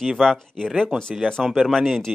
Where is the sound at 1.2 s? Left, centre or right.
Centre.